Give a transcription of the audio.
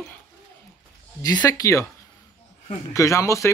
Disso aqui, ó. Que eu já mostrei.